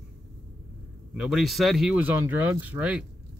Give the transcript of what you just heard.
Nobody said he was on drugs, right?